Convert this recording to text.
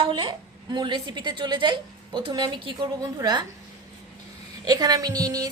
তাহলে মূল রেসিপিতে চলে যাই। প্রথমে আমি কি করব বন্ধুরা, এখানে আমি নিয়ে।